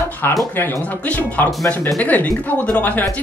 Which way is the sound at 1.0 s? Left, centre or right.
Left.